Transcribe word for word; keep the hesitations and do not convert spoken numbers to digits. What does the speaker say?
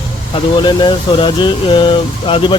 അതുപോലെ തന്നെ സ്വരാജ് ഏഹ്, ആദ്യ.